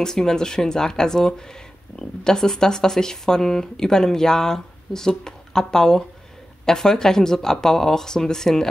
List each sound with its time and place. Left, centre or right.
0.0 s speech: centre